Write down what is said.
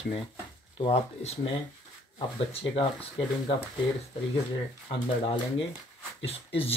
में तो आप इसमें आप बच्चे का स्केटिंग का पैर इस तरीके से अंदर डालेंगे। इस।